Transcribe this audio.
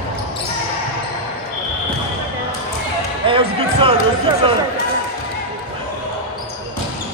Hey, it was a good serve. It was a good serve.